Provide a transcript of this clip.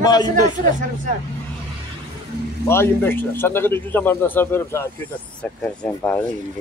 Bağ 25 lira. Bağ 25 lira. Sen ne kadar ucuz zamanında sana veririm sana köyden. Sakarcan bağı.